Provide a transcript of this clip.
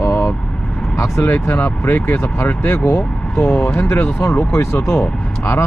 악셀레이터나 브레이크에서 발을 떼고 또 핸들에서 손을 놓고 있어도 알아서.